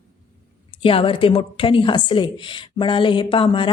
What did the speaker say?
यावर ते मोठ्याने हसले, म्हणाले, हे पहा महाराज.